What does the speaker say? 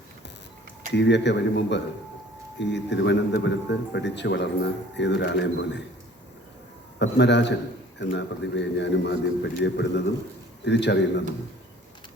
TV ഒക്കെ വരും മുമ്പ് ഈ തിരുവനന്തപുരത്ത് പഠിച്ചു വളർന്ന ഏതൊരാളെയും പോലെ പത്മരാജൻ എന്ന പ്രതിഭയെ ഞാനും ആദ്യം പരിചയപ്പെടുന്നതും തിരിച്ചറിയുന്നതും.